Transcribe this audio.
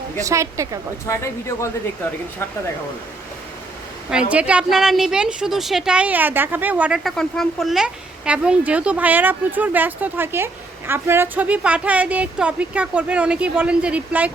60 টাকা গজ। ওই ছয়টাই ভিডিও কল দিয়ে দেখতে পারে, কিন্তু 7টা দেখাবো না। মানে যেটা আপনারা নেবেন শুধু সেটাই দেখাবে অর্ডারটা কনফার্ম করলে। এবং যেহেতু ভাইয়ারা প্রচুর ব্যস্ত থাকে, আপনারা ছবি পাঠায় দিয়ে একটু অপেক্ষা করবেন। অনেকেই বলেন যে রিপ্লাই।